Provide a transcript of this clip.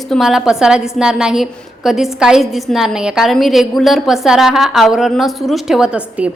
तुम्हाला पसारा दिसणार नाही, कधीच काहीच दिसणार नाही आहे, कारण मी रेग्युलर पसारा हा आवरणं सुरूच ठेवत असते.